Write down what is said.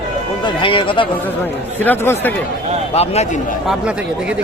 50 ভেঙে কথা। 50 ভাঙে। সিরাজগঞ্জ থেকে? পাবনা তিন ভাই। পাবনা থেকে। দেখি।